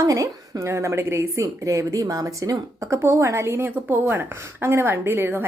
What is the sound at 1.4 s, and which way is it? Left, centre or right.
A woman's voice, right.